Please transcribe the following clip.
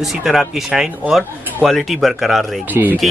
उसी तरह आपकी शाइन और क्वालिटी बरकरार रहेगी, क्योंकि।